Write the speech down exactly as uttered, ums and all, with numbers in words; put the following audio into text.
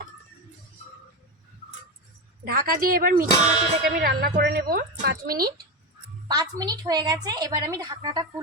ঢাকা দিয়ে এবার মিডিয়াম আঁচে এটাকে আমি রান্না করে নেব পাঁচ মিনিট। পাঁচ মিনিট হয়ে গেছে, এবার আমি ঢাকনাটা খুলে।